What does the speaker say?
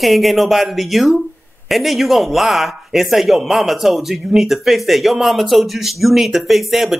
King ain't nobody to you. And then you gonna lie and say your mama told you you need to fix that. Your mama told you you need to fix that, but